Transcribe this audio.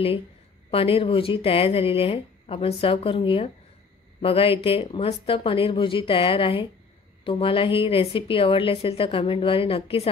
पनीर भुर्जी तयार झालेली आहे. आपण सर्व करून घेऊया. बघा, इथे मस्त पनीर भुर्जी तयार आहे. तुम्हाला ही रेसिपी आवडली असेल तर कमेंटद्वारे नक्की.